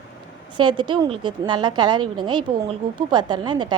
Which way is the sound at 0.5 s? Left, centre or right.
Centre.